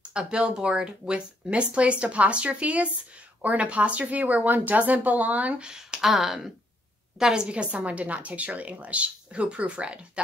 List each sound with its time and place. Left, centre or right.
0.1 s speech: centre
5.6 s speech: centre
7.4 s speech: right